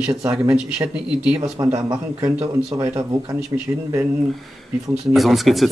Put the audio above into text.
Ich jetzt sage, Mensch, ich hätte eine Idee, was man da machen könnte und so weiter, wo kann ich mich hinwenden? Wie funktioniert das Also uns geht es jetzt